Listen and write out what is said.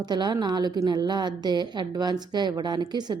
అవతల 4 నెలల అద్దె అడ్వాన్స్గా ఇవ్వడానికి.